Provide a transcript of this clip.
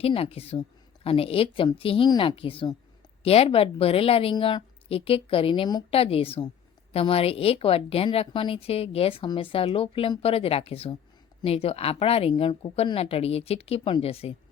નાખીશું અને 1 ચમચી હિંગ નાખીશું. ત્યારબાદ ભરેલા રીંગણ એક એક કરીને મૂકતા જઈશું. તમારે એક વાત ધ્યાન રાખવાની છે, ગેસ હંમેશા લો ફ્લેમ પર જ રાખીશું, નહીં તો આપણા રીંગણ કુકરના તળિયે ચીટકી પણ જશે.